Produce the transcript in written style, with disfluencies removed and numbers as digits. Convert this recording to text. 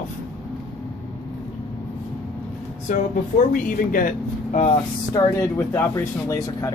So before we even get started with the operation of laser cutter,